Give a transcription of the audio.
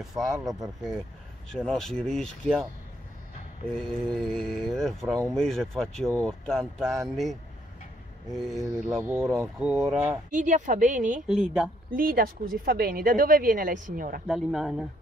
Farla perché se no si rischia e fra un mese faccio 80 anni e lavoro ancora. Lidia Fabeni? Lida. Lida, scusi, Fabeni. Da dove viene lei, signora? Da Limana.